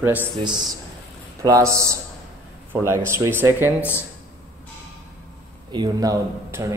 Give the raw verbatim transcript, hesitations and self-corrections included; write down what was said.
Press this plus for like three seconds. You now turn.